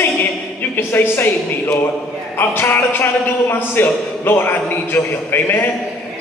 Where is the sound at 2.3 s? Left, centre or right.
Left.